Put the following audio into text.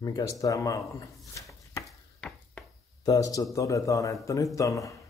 Mikäs tämä on? Tässä todetaan, että nyt on